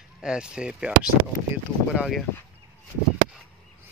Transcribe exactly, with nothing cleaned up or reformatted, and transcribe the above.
ऐसे प्यार से। और फिर तो ऊपर आ गया।